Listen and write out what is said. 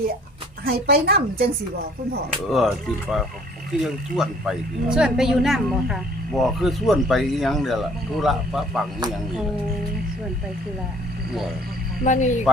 ให้ไปนำจังสิบ่คุณพ่อ เออสิไปคือยังชวนไปติ ส่วนไปอยู่น้ำบ่ค่ะ บ่คือชวนไปอีหยังเดียวล่ะธุระปะปังอีหยังนี่ โอ้ส่วนไปธุระ เออ บัดนี้